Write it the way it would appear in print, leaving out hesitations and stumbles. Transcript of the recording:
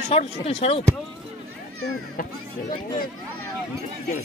Shooting Swarup.